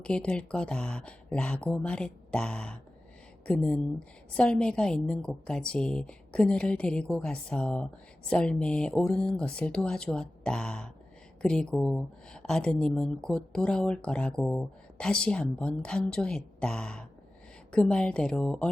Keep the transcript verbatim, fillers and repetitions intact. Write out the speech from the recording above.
될 거다 라고 말했다. 그는 썰매가 있는 곳까지 그녀를 데리고 가서 썰매에 오르는 것을 도와주었다. 그리고 아드님은 곧 돌아올 거라고 다시 한번 강조했다. 그 말대로.